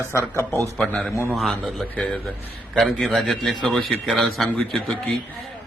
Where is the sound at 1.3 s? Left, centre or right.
Centre.